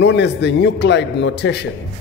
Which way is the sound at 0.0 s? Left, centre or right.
Left.